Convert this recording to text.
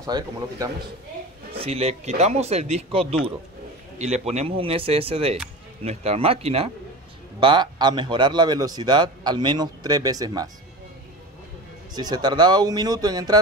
A ver cómo lo quitamos. Si le quitamos el disco duro y le ponemos un SSD, nuestra máquina va a mejorar la velocidad al menos 3 veces más. Si se tardaba un minuto en entrar,